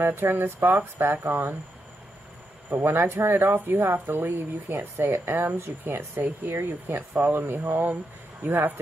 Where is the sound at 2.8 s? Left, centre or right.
Right.